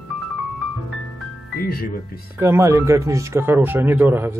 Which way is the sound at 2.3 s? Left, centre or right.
Centre.